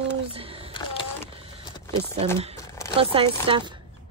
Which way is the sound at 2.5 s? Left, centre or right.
Centre.